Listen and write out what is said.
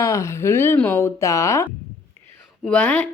மௌத்தா வ.